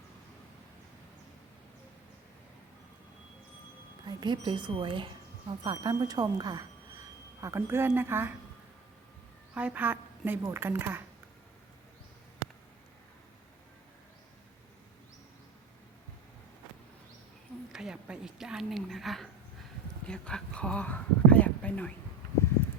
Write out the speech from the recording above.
ถ่ายคลิปสวยๆมาฝากท่านผู้ชมค่ะ ฝากเพื่อนๆนะคะ ไหว้พระในโบสถ์กันค่ะ ขยับไปอีกด้านหนึ่งนะคะ เดี๋ยวขอขยับไปหน่อย